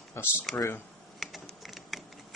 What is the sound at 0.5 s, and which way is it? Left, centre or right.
Speech, left.